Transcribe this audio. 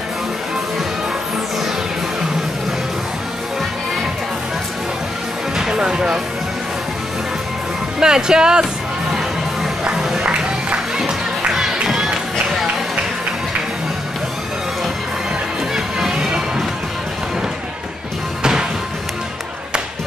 Come on, girl. Come on, Chels.